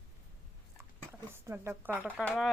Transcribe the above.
നല്ല കട.